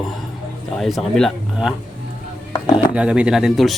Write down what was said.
Saka yung sa kabila. Ha? Yan ang gagamitin natin tools.